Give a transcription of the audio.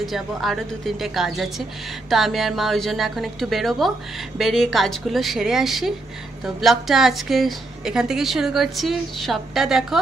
যাব, আরও দু তিনটে কাজ আছে। তো আমি আর মা ওই জন্য এখন একটু বেরোবো, বেরিয়ে কাজগুলো সেরে আসি। তো ব্লগটা আজকে এখান থেকে শুরু করছি, সবটা দেখো।